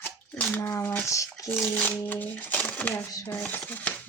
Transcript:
Мамочки, я в шоці.